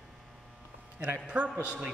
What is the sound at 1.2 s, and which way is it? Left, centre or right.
Speech, right.